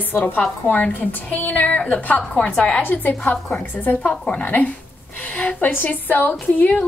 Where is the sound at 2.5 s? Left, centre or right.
Centre.